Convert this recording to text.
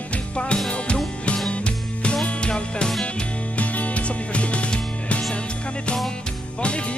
Peppar och blod från galten, som ni förstod. Sen kan ni ta vad ni vill.